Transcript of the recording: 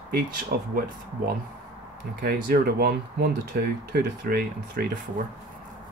each of width 1. Okay, 0 to 1, 1 to 2, 2 to 3, and 3 to 4.